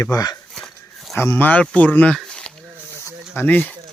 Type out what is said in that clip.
हे बघा, हा माळ पूर्ण आणि.